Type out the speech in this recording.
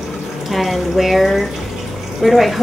And where do I hope